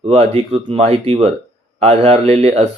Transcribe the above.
व अधिकृत माहितीवर आधारलेले.